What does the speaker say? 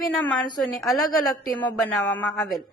ના માણસોની અલગ અલગ ટીમો બનાવવામાં આવેલ.